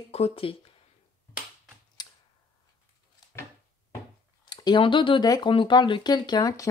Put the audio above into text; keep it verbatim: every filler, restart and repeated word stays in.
Côtés. Et en dos de deck, on nous parle de quelqu'un qui